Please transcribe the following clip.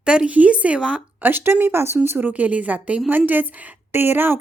तर ही सेवा अष्टमीपासून सुरू केली जाते, म्हणजेच 13.